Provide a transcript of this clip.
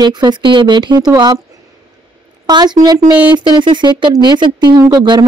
Breakfast के लिए बैठे तो आप 5 मिनट में इस तरह से सेक कर दे सकती हैं उनको। गर्मा।